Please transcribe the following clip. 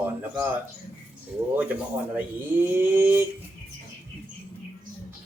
อนแล้วก็ โอ้จะมาอ่อนอะไรอีก